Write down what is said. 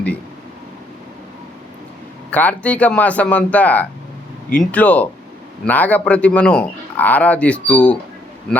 కార్తీక మాసమంతా ఇంట్లో నాగప్రతిమను ఆరాధిస్తూ.